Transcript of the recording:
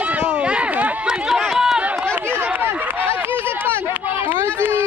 Oh, okay. Let's use it, Funk. Let's use it, Funk. Hard.